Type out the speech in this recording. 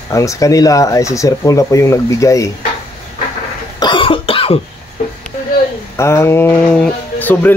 Ang sa kanila ay si Sir Paul na po yung nagbigay. Ang sobre.